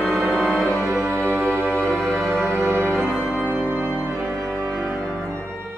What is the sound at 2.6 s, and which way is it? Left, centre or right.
Music, right.